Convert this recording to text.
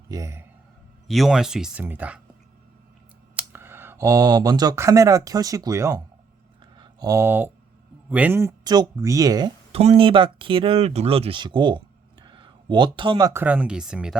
이용할 수 있습니다. 먼저 카메라 켜시고요. 왼쪽 위에 톱니바퀴를 눌러주시고 워터마크라는 게 있습니다.